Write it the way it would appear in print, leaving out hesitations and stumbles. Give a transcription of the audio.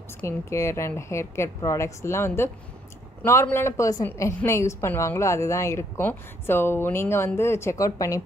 Skin care and hair care ப்ராடக்ட்ஸ்லாம் வந்து நார்மலான person என்ன யூஸ் பண்ணுவாங்களோ அதுதான் இருக்கும். ஸோ நீங்கள் வந்து செக் அவுட் பண்ணி.